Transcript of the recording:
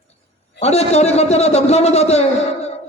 अनेक कार्यकर्त्यांना धमकावलं जात आहे.